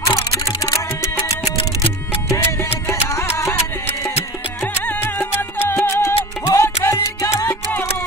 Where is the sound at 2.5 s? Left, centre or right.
Left.